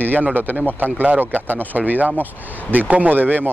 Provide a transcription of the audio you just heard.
Cotidiano lo tenemos tan claro que hasta nos olvidamos de cómo debemos.